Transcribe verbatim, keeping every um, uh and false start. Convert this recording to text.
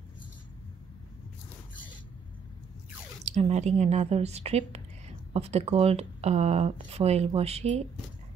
I'm adding another strip of the gold uh, foil washi.